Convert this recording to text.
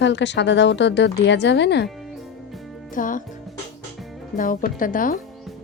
হালকা সাদা দাও তো দেওয়া যাবে না, থাক, দাও ওপরটা দাও।